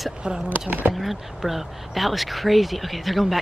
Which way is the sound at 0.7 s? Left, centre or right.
Right.